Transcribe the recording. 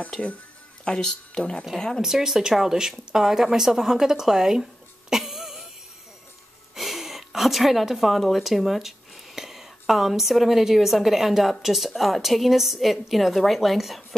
Too. I just don't happen to have. I'm seriously childish. I got myself a hunk of the clay. I'll try not to fondle it too much. So what I'm going to do is I'm going to end up just taking this, you know, the right length for